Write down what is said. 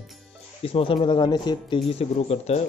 इस मौसम में लगाने से तेज़ी से ग्रो करता है।